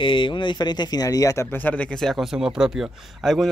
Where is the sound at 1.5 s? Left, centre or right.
Left.